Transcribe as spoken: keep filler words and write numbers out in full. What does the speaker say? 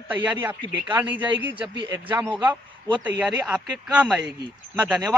तैयारी आपकी बेकार नहीं जाएगी, जब भी एग्जाम होगा वो तैयारी आपके काम आएगी। मैं धन्यवाद।